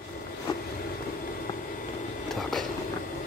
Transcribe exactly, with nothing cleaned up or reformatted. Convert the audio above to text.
Так.